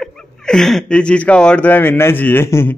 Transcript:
इस चीज का अवार्ड तुम्हें मिलना चाहिए।